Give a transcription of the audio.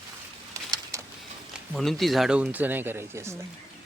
म्हणून ती झाडं उंच नाही करायची असतात.